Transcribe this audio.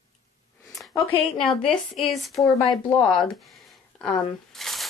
Okay, now this is for my blog.